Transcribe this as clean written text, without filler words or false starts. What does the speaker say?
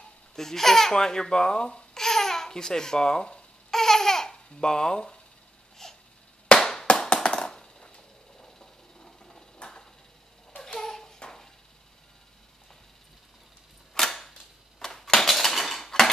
Did you just want your ball? Can you say ball? Ball?